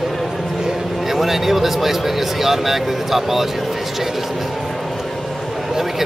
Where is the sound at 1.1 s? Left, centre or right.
Centre.